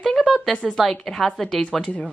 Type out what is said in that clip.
The thing about this is like it has the days 1, 2, 3, 4,